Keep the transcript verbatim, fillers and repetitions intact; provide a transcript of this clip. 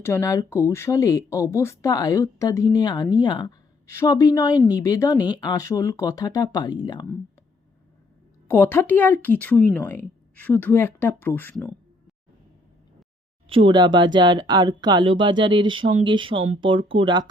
আলোচনার কৌশলে অবস্থা আয়ত্তাধীনে আনিয়া সবিনয় নিবেদনে আসল কথাটা পাড়িলাম। কথাটি আর কিছুই নয়, শুধু একটা প্রশ্ন। চোরাবাজার আর কালোবাজারের সঙ্গে সম্পর্ক রাখা।